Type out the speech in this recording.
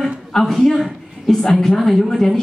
Auch hier ist ein kleiner Junge, der nicht